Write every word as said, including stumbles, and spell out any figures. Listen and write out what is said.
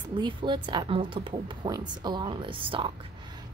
Leaflets at multiple points along this stalk.